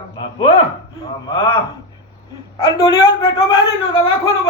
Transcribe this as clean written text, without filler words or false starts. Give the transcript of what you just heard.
બાપુ. અને દુનિયાનો પેટો મારીને દવાખાનું.